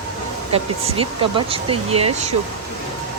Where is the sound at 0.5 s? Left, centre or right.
Centre.